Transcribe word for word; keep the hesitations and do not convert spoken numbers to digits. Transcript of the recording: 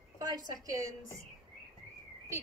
Five seconds. Feet.